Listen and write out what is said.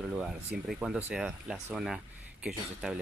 Lugar, siempre y cuando sea la zona que ellos establecen.